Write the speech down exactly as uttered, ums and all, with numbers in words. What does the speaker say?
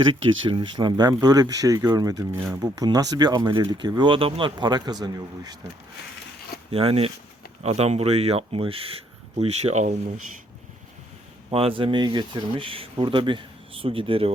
Elektrik geçirmiş lan. Ben böyle bir şey görmedim ya. Bu, bu nasıl bir amelelik ya? Bu adamlar para kazanıyor bu işten. Yani adam burayı yapmış, bu işi almış, malzemeyi getirmiş. Burada bir su gideri.